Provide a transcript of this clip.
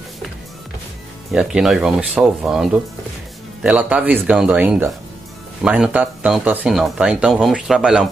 E aqui nós vamos sovando. Ela tá visgando ainda, mas não tá tanto assim não, tá? Então vamos trabalhar um